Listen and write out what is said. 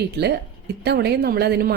വീട്ടിൽ ഇത്തവണയും നമ്മളതിന്.